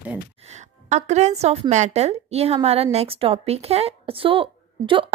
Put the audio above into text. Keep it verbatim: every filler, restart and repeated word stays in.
Occurrence of metal, ये हमारा next topic है। सो, जो।